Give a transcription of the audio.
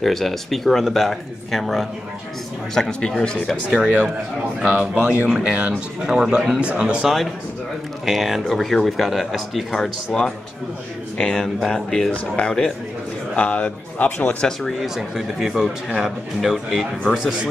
There's a speaker on the back, camera, second speaker, so you've got stereo, volume and power buttons on the side. And over here we've got a SD card slot, and that is about it. Optional accessories include the VivoTab Note 8 Versa.